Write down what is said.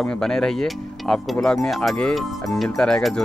में बने रहिए, आपको ब्लॉग में आगे मिलता रहेगा जो।